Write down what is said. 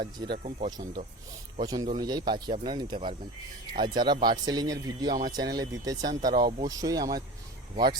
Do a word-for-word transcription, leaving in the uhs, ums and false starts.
যেরকম পছন্দ পছন্দ অনুযায়ী পাখি আপনারা নিতে পারবেন। আর যারা বার্ড সেলিংয়ের ভিডিও আমার চ্যানেলে দিতে চান, তারা অবশ্যই আমার হোয়াটসঅ্যাপ।